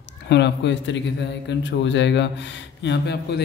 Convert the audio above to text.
और आपको इस तरीके से आइकन शो हो जाएगा। यहाँ पे आपको।